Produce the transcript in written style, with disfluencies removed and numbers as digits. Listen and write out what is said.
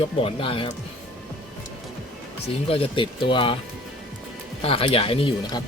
ยกบอร์ดได้นะครับ ซิงค์ก็จะติดตัว ผ้าขยายนี่อยู่นะครับ